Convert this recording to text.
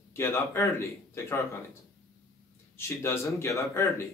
Get up early. تکرار کنید. She doesn't get up early.